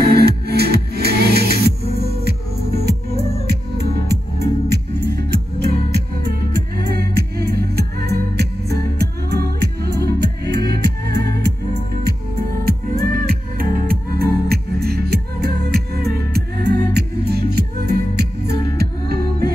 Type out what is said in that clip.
(no speech)